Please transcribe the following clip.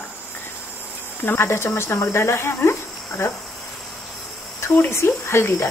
आधा चम्मच नमक डाला है हमने और अब थोड़ी सी हल्दी डाल।